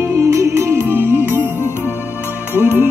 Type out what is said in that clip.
阮。